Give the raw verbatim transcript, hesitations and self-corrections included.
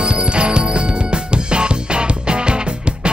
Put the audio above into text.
(no speech)